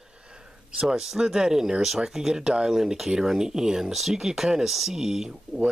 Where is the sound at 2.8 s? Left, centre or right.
Centre.